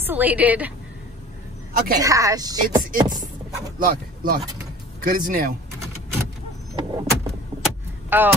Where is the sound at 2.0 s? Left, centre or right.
Centre.